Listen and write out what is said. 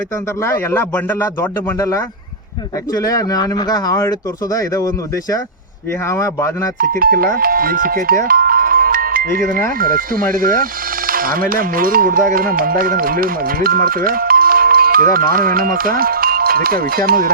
ಅಂತಾರಲ್ಲ, ಎಲ್ಲ ಬಂಡಲ, ದೊಡ್ಡ ಬಂಡಲ. ಆ್ಯಕ್ಚುಲಿ ನಾವು ನಿಮ್ಗೆ ಹಾವು ಹಿಡಿದು ತೋರ್ಸೋದ ಇದ ಒಂದು ಉದ್ದೇಶ. ಈ ಹಾವ ಭಾಳ ದಿನ ಆತ್ ಸಿಕ್ಕಿರ್ಕಿಲ್ಲ, ಈಗ ಸಿಕ್ಕೈತೆ. ಈಗ ಇದನ್ನ ರೆಸ್ಕ್ಯೂ ಮಾಡಿದ್ವಿ. ಆಮೇಲೆ ಮುಳುರು ಗುಡ್ದಾಗ ಇದನ್ನ ಬಂದಾಗ ಇದನ್ನ ರಿಲೀಸ್ ಮಾಡ್ತೇವೆ. ಇದ ನಾನ್ ವೆನಮಸ, ಇದಕ್ಕೆ ವಿಷ ಅನ್ನೋದು.